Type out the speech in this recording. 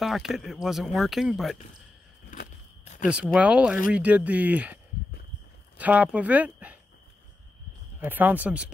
Socket, it wasn't working, but this well, I redid the top of it. I found some